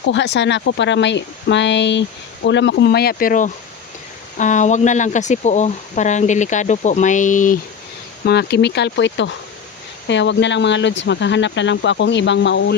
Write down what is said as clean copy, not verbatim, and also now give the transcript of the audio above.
Kuha sana ako para may ulam ako mamaya, pero wag na lang kasi po, oh, parang delikado po, may mga chemical po ito. Kaya wag na lang, mga lods, maghahanap na lang po akong ibang maulam.